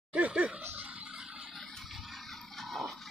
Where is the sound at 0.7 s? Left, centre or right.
Right.